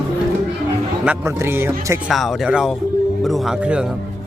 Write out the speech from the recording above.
นักดนตรีครับเช็ค sound เดี๋ยวเรามาดูหางเครื่องครับ